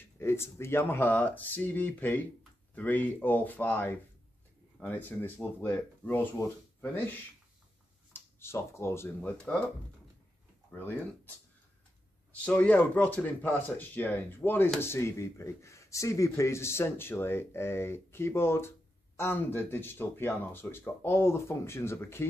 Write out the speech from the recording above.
It's the Yamaha CVP 305 and it's in this lovely rosewood finish. Soft closing lid though. Brilliant. So yeah, we brought it in part exchange. What is a CVP? CVP is essentially a keyboard and a digital piano. So it's got all the functions of a keyboard.